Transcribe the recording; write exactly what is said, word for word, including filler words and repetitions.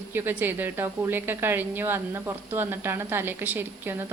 ഒക്കെ ചെയ്ത് കേട്ടോ. കുളിയൊക്കെ കഴിഞ്ഞ് വന്ന് പുറത്ത് വന്നിട്ടാണ് തലയൊക്കെ ശരിക്കും ഒന്ന്.